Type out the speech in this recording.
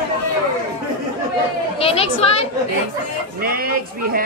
Okay, next one. Next we have.